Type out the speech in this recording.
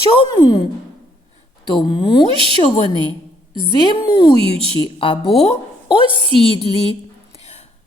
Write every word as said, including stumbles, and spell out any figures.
Чому? Тому що вони зимуючі або осідлі.